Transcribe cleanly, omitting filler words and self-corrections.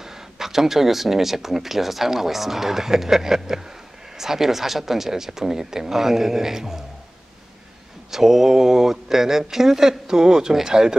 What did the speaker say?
박정철 교수님의 제품을 빌려서 사용하고 있습니다. 네. 사비로 사셨던 제품이기 때문에. 아, 네네. 네. 저 때는 핀셋도 좀 잘.